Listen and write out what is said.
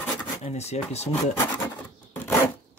Eine sehr gesunde.